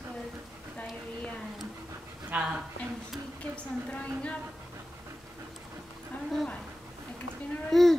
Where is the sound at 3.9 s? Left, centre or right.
Centre.